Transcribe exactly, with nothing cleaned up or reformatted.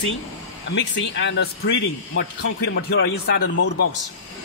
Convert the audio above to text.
Mixing and spreading concrete material inside the mold box.